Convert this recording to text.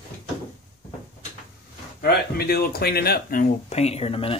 All right, let me do a little cleaning up and we'll paint here in a minute.